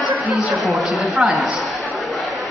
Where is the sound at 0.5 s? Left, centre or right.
Centre.